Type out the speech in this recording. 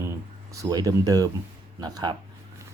สวยเดิมๆนะครับ